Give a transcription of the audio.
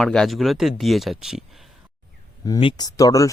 গাছগুলোতে দিয়ে যাচ্ছি। মিক্স তরল।